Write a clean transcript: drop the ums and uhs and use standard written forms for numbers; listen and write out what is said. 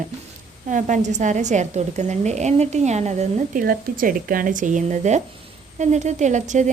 പഞ്ചസാര ചേർത്ത് കൊടുക്കുന്നുണ്ട്. എന്നിട്ട് ഞാനതൊന്ന് തിളപ്പിച്ചെടുക്കുകയാണ് ചെയ്യുന്നത്. എന്നിട്ട് തിളച്ചത്.